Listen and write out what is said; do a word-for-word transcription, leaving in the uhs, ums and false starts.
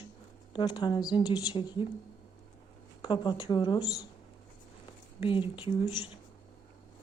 dört tane zincir çekip kapatıyoruz. bir, iki, üç.